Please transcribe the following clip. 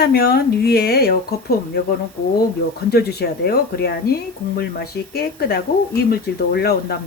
하면 위에 요 거품 요거는 꼭 건져 주셔야 돼요. 그래야니 국물 맛이 깨끗하고 이물질도 올라온답니다.